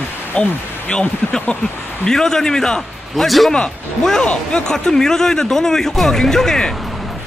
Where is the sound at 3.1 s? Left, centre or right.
Centre.